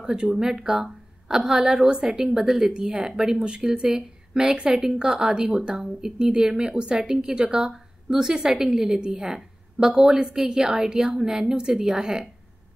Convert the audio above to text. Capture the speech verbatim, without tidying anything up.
खजूर में अटका। अब हाला रोज़ सेटिंग बदल देती है। बड़ी मुश्किल से मैं एक सेटिंग का आदी होता हूँ, इतनी देर में उस सेटिंग की जगह दूसरी सेटिंग ले लेती है। बकौल इसके ये आइडिया हुनैन ने उसे दिया है।